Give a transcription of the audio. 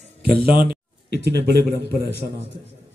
कि अल्लाह ने इतने बड़े बड़े हम पर एहसानात हैं।